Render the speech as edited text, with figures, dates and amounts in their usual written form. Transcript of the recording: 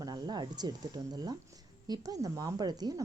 நல்லா அடித்து எடுத்துகிட்டு வந்துடலாம். இப்போ இந்த மாம்பழத்தையும்.